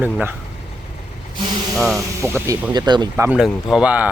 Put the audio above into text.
หนึ่งนะ ปกติผมจะเติมอีกปั๊มหนึ่งเพราะว่า